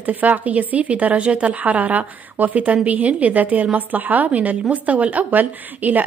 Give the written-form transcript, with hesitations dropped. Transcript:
ارتفاع قياسي في درجات الحرارة. وفي تنبيه لذاته المصلحة من المستوى الأول إلى.